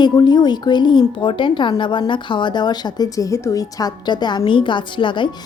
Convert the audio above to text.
এগুলিও equally important রান্নাবান্না খাওয়া দাওয়ার সাথে, যেহেতু এই ছাদটাতে আমিই গাছ লাগাই।